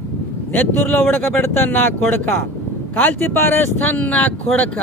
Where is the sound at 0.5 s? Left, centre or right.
Left.